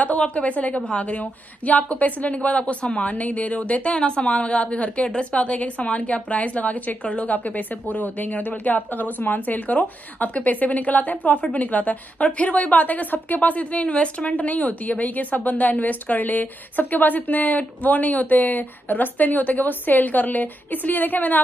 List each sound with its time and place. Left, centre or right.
0.0 s a woman's voice: left